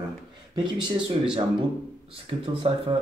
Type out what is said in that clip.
Peki bir şey söyleyeceğim. Bu sıkıntılı sayfa.